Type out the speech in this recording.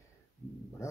Voilà.